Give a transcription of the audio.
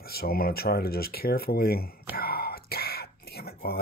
So I'm going to try to just carefully, oh, God damn it. Well,